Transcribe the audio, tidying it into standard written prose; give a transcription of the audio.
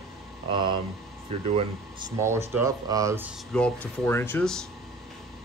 If you're doing smaller stuff, go up to 4 inches.